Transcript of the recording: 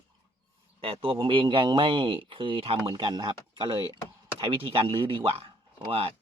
แต่ตัวผมเองยังไม่เคยทำเหมือนกันนะครับ ก็เลยใช้วิธีการรื้อดีกว่า เพราะว่า